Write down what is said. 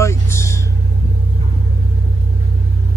Right.